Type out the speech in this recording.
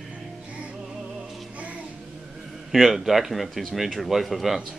You got to document these major life events.